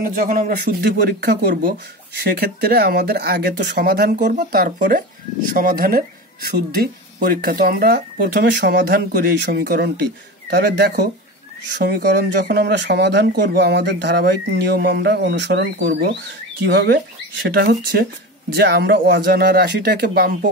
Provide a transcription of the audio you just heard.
যখন আমরা শুদ্ধি পরীক্ষা করব সেক্ষেত্রে আমাদের আগে তো সমাধান করব, তারপরে সমাধানের শুদ্ধি পরীক্ষা। তো আমরা প্রথমে সমাধান করি এই সমীকরণটি। তাহলে দেখো, সমীকরণ যখন আমরা সমাধান করব আমাদের ধারাবাহিক নিয়ম আমরা অনুসরণ করব কিভাবে, সেটা হচ্ছে যে আমরা অজানা রাশিটাকে বাম।